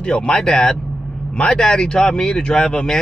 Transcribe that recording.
Deal. My daddy taught me to drive a